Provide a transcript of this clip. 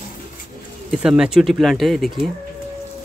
ये सब maturity plant है, देखिए।